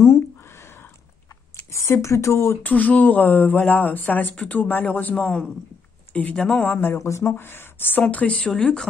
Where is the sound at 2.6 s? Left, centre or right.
Left.